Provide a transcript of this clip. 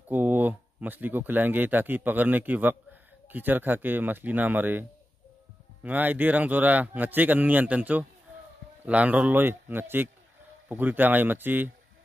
को मछली को खिलाएंगे ताकि पकड़ने की वक्त कीचड़ खा के मछली ना मरे। Ngai dirang jora ngacek an nian tencho lan rol loi ngacek pukurita ngai machi।